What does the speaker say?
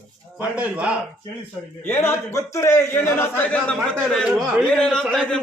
ಮಾಡ್ತಾ ಇಲ್ವಾ? ಕೇಳಿ ಸರ್ ಇಲ್ಲಿ. ಏನಾಗ್ ಗೊತ್ತು ರೇ, ಏನೇನ್ ಆಗ್ತಾ ಇದೆ ಅಂತ ನಮ್ಗೆ ಗೊತ್ತಿದೆ. ಏನೇನ್ ಆಗ್ತಾ ಇದೆ.